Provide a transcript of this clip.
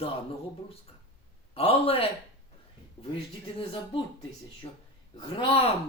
Даного бруска. Але ви ж, діти, не забудьтеся, що грам.